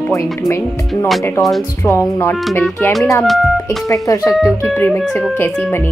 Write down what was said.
Disappointment, not at all strong, not milky. I mean, आप expect कर सकते हो कि प्रीमिक्स से वो कैसी बनेगी।